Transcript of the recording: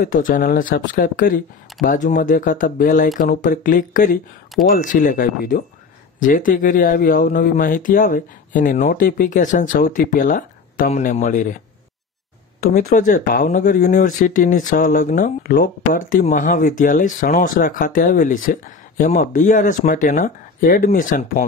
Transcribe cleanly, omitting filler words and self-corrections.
તો ચેનલને સબસ્ક્રાઇબ કરી બાજુમાં દેખાતા બેલ આઇકન ઉપર ક્લિક કરી ઓલ સિલેક્ટ આપી દો, જેથી કરી આવી અવનવી માહિતી આવે એની નોટિફિકેશન સૌથી પહેલાં તમને મળી રહે. તો મિત્રો, જે ભાવનગર યુનિવર્સિટીની સંલગ્ન લોકભારતી મહાવિદ્યાલય સણોસરા ખાતે આવેલી છે, એમાં બીઆરએસ માટેના એડમિશન ફોર્મ.